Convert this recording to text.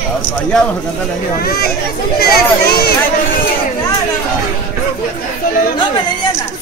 Allá vamos a cantar la niña bonita.